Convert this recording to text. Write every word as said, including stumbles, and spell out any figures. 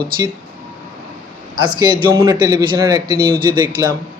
উচিত। আজকে যমুনা টেলিভিশনের একটি নিউজে দেখলাম।